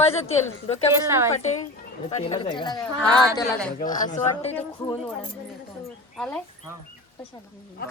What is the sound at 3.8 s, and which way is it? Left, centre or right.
Speech, left.